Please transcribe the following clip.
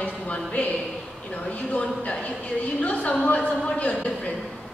One way. You know, you don't, you know somewhat you're different.